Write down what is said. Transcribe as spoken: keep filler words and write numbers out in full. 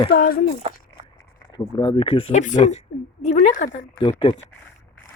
Lazım olur. Toprağa döküyorsun. Hepsini Dök. dibine kadar. Dök dök.